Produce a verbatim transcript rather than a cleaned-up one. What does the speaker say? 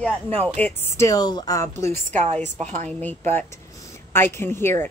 Yeah, no, it's still uh, blue skies behind me, but I can hear it.